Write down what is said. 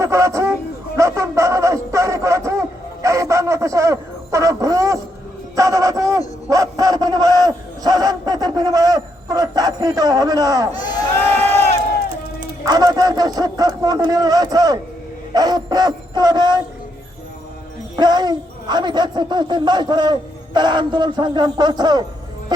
করেছি, নতুন বাংলাদেশ তৈরি করেছি। এই বাংলাদেশে কোন ঘুষ, চাঁদাবাজি, অর্থের বিনিময়ে, স্বজন প্রীতির বিনিময়ে কোন চাকরি দেওয়া হবে না। আমাদের যে শিক্ষক মন্ডলী রয়েছে এই প্রেস ক্লাবে, প্রায় আমি দেখছি 2-3 মাস ধরে তারা আন্দোলন সংগ্রাম করছে।